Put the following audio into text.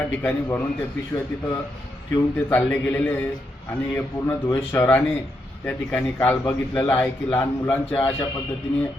ठिकाणी भरून त्या पिशव्या तिथं ठेवून ते चालले गेलेले आहे. आणि हे पूर्ण धुळे शहराने त्या ठिकाणी काल बघितलेलं आहे की लहान मुलांच्या अशा पद्धतीने.